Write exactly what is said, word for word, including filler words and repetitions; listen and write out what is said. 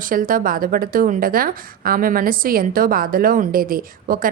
సమస్యలతో బాధపడుతూ ఉండగా ఆమె మనస్సు ఎంతో బాధలో ఉండేది. ఒక.